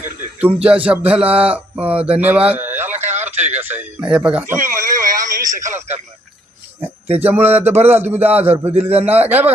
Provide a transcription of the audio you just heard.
तुमच्या शब्दाला धन्यवाद. याला काय अर्थ आहे का साहेब? नाही, हे बघा आता. तुम्ही म्हणले भाई, आम्ही विषय खलास करणार. त्याच्यामुळे आता बरं झालं तुम्ही 10,000 रुपये दिले त्यांना. काय बघा.